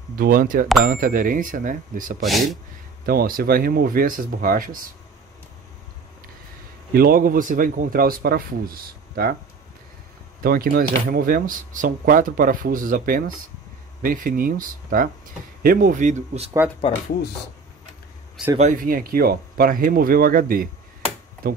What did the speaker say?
Da antiaderência, né, desse aparelho. Então, ó, você vai remover essas borrachas e logo você vai encontrar os parafusos, tá? Então aqui nós já removemos, são 4 parafusos apenas, bem fininhos, tá? Removido os 4 parafusos, você vai vir aqui, ó, para remover o HD. Então